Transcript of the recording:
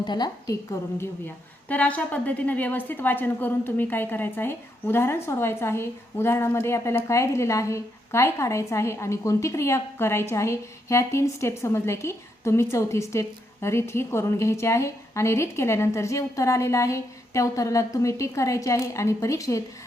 त्याला टिक करून घेऊया. तर अशा पद्धतीनं व्यवस्थित वाचन करून तुम्ही काय करायचं आहे? उदाहरण सोडवायचं आहे. उदाहरणामध्ये आपल्याला काय दिलेलं आहे, काय काढायचं आहे आणि कोणती क्रिया करायची आहे, ह्या तीन स्टेप समजल्या की तुम्ही चौथी स्टेप रीत ही करून घ्यायची आहे. आणि रीत केल्यानंतर जे उत्तर आलेलं आहे त्या उत्तराला तुम्ही टिक करायचे आहे आणि परीक्षेत.